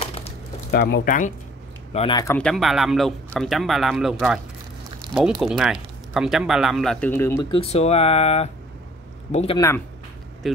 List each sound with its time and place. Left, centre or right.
0.7 s speech: left
2.0 s speech: centre
2.3 s speech: centre
7.5 s speech: left
10.4 s speech: centre